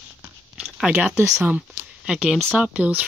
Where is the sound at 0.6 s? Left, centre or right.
Centre.